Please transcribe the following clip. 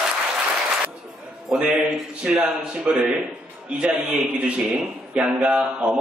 오늘 신랑 신부를 이 자리에 있게 주신 양가 어머.